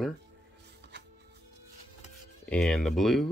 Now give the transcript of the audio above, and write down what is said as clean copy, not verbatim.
And the blue.